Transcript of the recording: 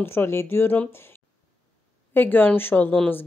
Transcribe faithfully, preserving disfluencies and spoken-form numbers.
Kontrol ediyorum. Ve görmüş olduğunuz